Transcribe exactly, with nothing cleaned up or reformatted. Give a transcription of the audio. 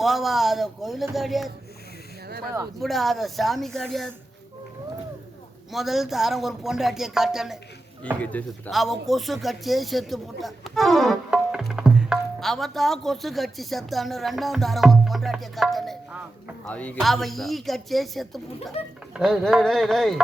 போவாத கோயிலு கிடையாது, கும்பிடாத சாமி கிடையாது. முதல் தாரம் ஒரு பொண்டாட்டியை கட்டணு, அவ கொசு கட்சியே செத்து போட்டான். அவ தான் கொசு கட்சி செத்தான்னு ரெண்டாம் தாரம் ஒரு பொண்டாட்டியை கட்டணு, அவ ஈ கட்சியே செத்து போட்டான். டேய் டேய் டேய் டேய்.